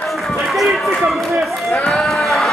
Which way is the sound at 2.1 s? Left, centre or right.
Centre.